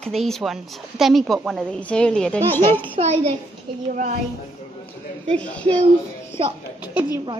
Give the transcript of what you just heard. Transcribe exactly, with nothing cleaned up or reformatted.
Look at these ones. Demi bought one of these earlier, didn't she? But let's try this kiddie ride. The shoes shop kiddie ride.